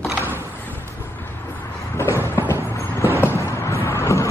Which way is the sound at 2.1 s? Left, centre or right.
Right.